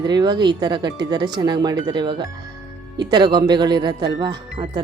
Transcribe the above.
ಇವಾಗ ಈ ಥರ ಕಟ್ಟಿದ್ದಾರೆ, ಚೆನ್ನಾಗಿ ಮಾಡಿದ್ದಾರೆ. ಇವಾಗ ಈ ಥರ ಗೊಂಬೆಗಳಿರತ್ತಲ್ವ, ಆ ಥರ.